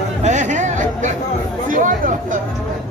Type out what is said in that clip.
Ehe. Si wado.